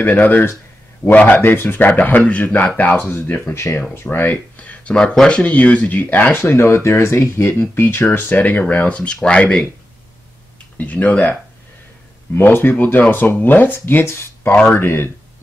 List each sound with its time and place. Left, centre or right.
0.0 s speech: left
10.8 s speech: left
12.4 s speech: left